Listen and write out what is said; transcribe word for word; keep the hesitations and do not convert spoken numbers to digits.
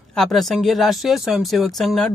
આ પ્રસંગે રાષ્ટ્રીય સ્વયંસેવક સંઘના